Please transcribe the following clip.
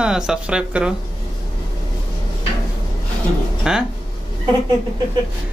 Subscribe करो। हाँ।